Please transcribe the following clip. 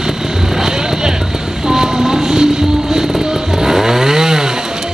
さあ、マシンの。